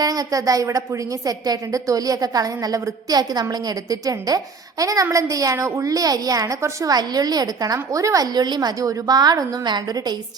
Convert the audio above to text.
കിഴങ്ങൊക്കെ ഇതാ ഇവിടെ പുഴുങ്ങി സെറ്റായിട്ടുണ്ട്. തൊലിയൊക്കെ കളഞ്ഞ് നല്ല വൃത്തിയാക്കി നമ്മളിങ്ങ് എടുത്തിട്ടുണ്ട്. അതിന് നമ്മൾ എന്ത് ചെയ്യാണ്, ഉള്ളി അരിയാണ്. കുറച്ച് വല്യുള്ളി എടുക്കണം. ഒരു വല്യുള്ളി മതി, ഒരുപാടൊന്നും വേണ്ട, ഒരു ടേസ്റ്റ്.